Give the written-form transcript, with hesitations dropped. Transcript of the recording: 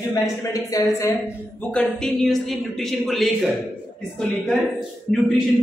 जो meristematic cells है वो कंटिन्यूअसली न्यूट्रिशन को लेकर, किसको लेकर, न्यूट्रिशन।